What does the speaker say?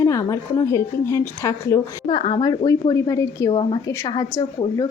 আমার কোনো helping hand থাকলো বা আমার ওই পরিবারের কেউ আমাকে সাহায্য করলো।